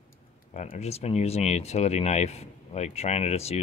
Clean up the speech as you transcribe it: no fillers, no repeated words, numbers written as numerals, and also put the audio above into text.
But I've just been using a utility knife, like trying to just